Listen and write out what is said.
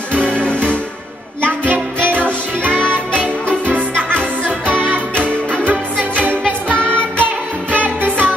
La ghete roșii late, cu fusta asortate, am vrut să cer pe spate, verde sau